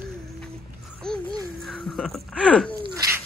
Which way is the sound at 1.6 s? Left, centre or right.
Centre.